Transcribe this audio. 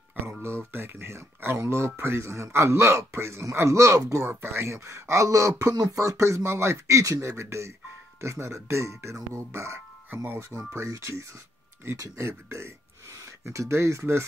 I don't love thanking him. I don't love praising him. I love praising him. I love glorifying him. I love putting him first place in my life each and every day. That's not a day that don't go by. I'm always going to praise Jesus each and every day. In today's lesson,